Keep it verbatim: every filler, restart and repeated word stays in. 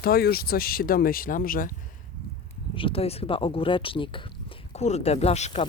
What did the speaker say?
To już coś się domyślam, że, że to jest chyba ogórecznik. Kurde, blaszka.